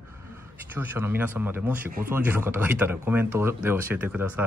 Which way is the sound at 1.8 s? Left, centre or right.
Right.